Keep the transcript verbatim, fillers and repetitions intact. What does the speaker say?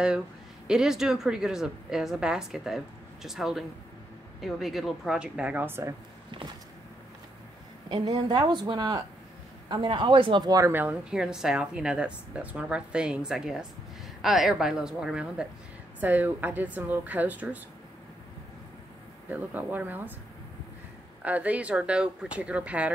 It is doing pretty good as a, as a basket, though. Just holding. It would be a good little project bag also. And then that was when I, I mean, I always love watermelon here in the South. You know, that's, that's one of our things, I guess. Uh, everybody loves watermelon. But so I did some little coasters that look like watermelons. Uh, these are no particular pattern.